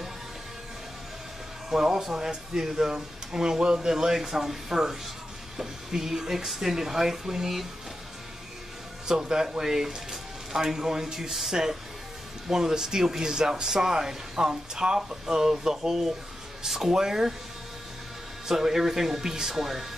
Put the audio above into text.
What also has to do though, I'm going to weld the legs on first. The extended height we need. So that way I'm going to set one of the steel pieces outside on top of the whole square, so that way everything will be square.